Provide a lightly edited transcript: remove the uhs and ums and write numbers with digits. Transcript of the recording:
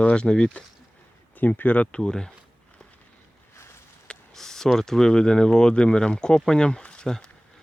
Залежно від температури. Сорт виведений Володимиром Копанем. Це